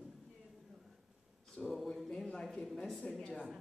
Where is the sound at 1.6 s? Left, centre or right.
Left.